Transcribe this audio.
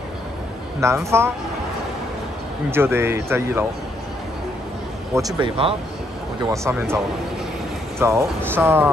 南方，你就得在一楼。我去北方，我就往上面走了，走上。